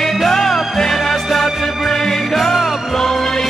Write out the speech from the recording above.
Up, then I start to break up. Lonely.